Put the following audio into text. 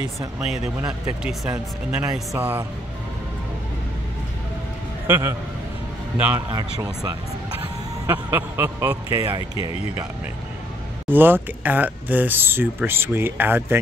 Recently, they went up 50 cents, and then I saw not actual size. Okay, IKEA, you got me. Look at this super sweet advent